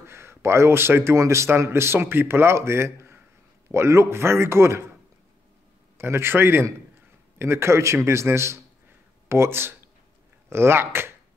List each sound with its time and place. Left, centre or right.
0.0 s speech: right
5.9 s speech: right